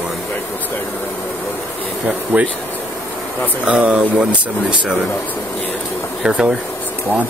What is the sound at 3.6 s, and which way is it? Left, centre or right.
Speech, centre.